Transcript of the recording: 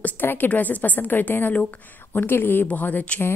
उस तरह के ड्रेसेस पसंद करते हैं ना लोग, उनके लिए ये बहुत अच्छे हैं।